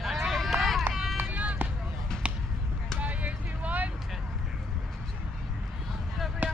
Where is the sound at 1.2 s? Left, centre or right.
Right.